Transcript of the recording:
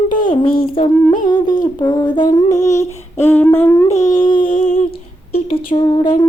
మీ సొమ్మేది పోదండి, ఏమండి ఇటు చూడండి.